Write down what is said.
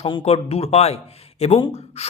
সংকট দূর হয় এবং।